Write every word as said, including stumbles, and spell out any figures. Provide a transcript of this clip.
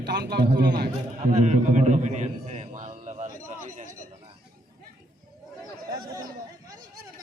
Town ক্লাবের তুলনায়। কে গোল করতে পারে। মারলে।